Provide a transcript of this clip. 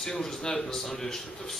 Все уже знают, на самом деле, что это все.